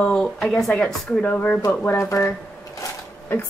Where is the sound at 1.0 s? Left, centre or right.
Left.